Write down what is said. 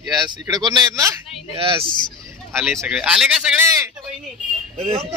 Yes, इकडे कोण नाही येत ना? येस, आले सगळे. आले का सगळे?